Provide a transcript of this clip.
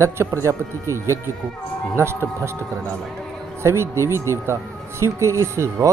दक्ष प्रजापति के यज्ञ को नष्ट भ्रष्ट कर डाला। सभी देवी देवता शिव के इस रौद्र।